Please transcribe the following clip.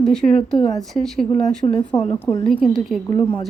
বিশেষত্ব আছে, সেগুলো আসলে ফলো করলেই কিন্তু কেকগুলো মজা।